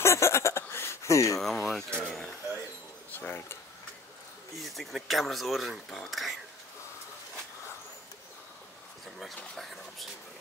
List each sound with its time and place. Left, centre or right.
0.0 s a sound: left
1.4 s speech: centre
3.1 s speech: left
4.6 s speech: centre
9.4 s speech: centre